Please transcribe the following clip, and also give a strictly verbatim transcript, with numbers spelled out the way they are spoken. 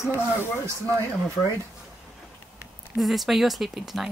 Not how it works tonight, I'm afraid. Is this where you're sleeping tonight?